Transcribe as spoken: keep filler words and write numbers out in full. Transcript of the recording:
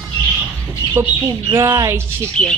Попугайчики.